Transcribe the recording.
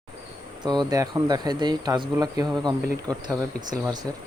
তো এখন দেখাই দেই টাস্কগুলো কীভাবে কমপ্লিট করতে হবে পিক্সেলভার্সের।